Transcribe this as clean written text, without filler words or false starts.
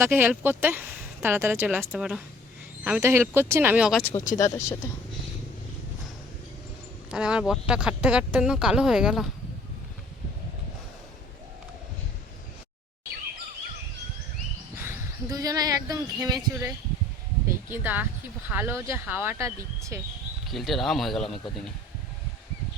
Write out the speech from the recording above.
তাকে হেল্প করতে তাড়াতাড়ি চলে আসতে পারো। আমি তো হেল্প করছি না, আমি অকাজ করছি দাদার সাথে। আর আমার বরটা খাটতে খাটতে না কালো হয়ে গেল। দুজনাই একদম ঘেমে চুরে। এই কিন্তু কি ভালো যে হাওয়াটা দিচ্ছে। কিলটে রাম হয়ে গেলাম কদিনে।